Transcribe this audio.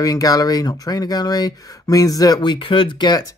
Gallery, not Trainer Gallery, means that we could get